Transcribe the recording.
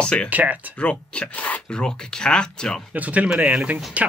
Cat. Rock Cat, ja. Jag tror till och med det är en liten katt.